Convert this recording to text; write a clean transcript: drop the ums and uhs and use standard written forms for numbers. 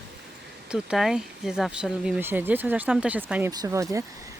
Tutaj, gdzie zawsze lubimy siedzieć, chociaż tam też jest fajnie przy wodzie.